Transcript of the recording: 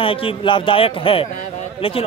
है कि लाभदायक है, लेकिन।